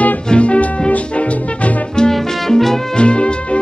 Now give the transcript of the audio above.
(no speech)